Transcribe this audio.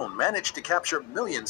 Managed to capture millions.